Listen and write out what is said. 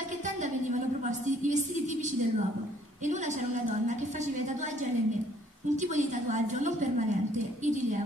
Qualche tenda venivano proposti i vestiti tipici del luogo e in una c'era una donna che faceva i tatuaggi all'henné, un tipo di tatuaggio non permanente, in rilievo.